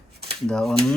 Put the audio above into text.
ഇതാ.